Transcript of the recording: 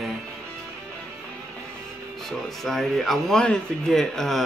So excited. I wanted to get